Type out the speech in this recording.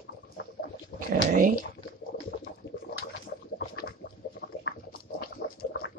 Okay.